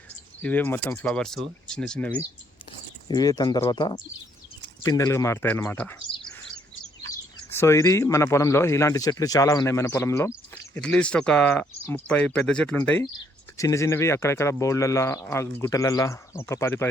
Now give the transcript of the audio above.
ఇవే మొత్తం ఫ్లవర్స్ చిన్న చిన్నవి. ఇవే దాని తర్వాత పిందెలుగా మారుతాయి అన్నమాట. సో ఇది మన పొలంలో ఇలాంటి చెట్లు చాలా ఉన్నాయి. మన పొలంలో అట్లీస్ట్ ఒక 30 పెద్ద చెట్లు ఉంటాయి. చిన్న చిన్నవి అక్కడక్కడ బోర్డులల్లో, ఆ గుట్టలల్లో ఒక 10.